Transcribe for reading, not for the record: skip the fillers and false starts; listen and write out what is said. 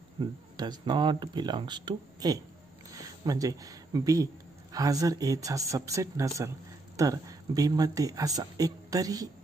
Does not belongs to A. म्हणजे B हा जर एचा सबसेट नसेल तर बीमध्ये असा एक तरी.